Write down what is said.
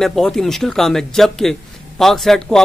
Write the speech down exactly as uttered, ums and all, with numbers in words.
है, बहुत ही मुश्किल काम है। जबकि पाक सेट को।